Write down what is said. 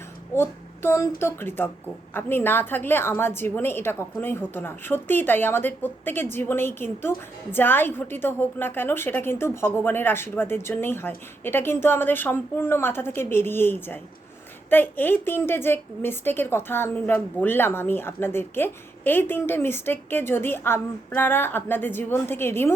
অত্যন্ত কৃতজ্ঞ। আপনি না থাকলে আমার জীবনে এটা কখনোই হতো না। সত্যিই তাই, আমাদের প্রত্যেকের জীবনেই কিন্তু যাই ঘটিত হোক না কেন সেটা কিন্তু ভগবানের আশীর্বাদের জন্যেই হয়। এটা কিন্তু আমাদের সম্পূর্ণ মাথা থেকে বেরিয়েই যায়। তাই এই তিনটে যে মিস্টেকের কথা আমি বললাম আমি আপনাদেরকে, এই তিনটে মিস্টেককে যদি আপনারা আপনাদের জীবন থেকে রিমুভ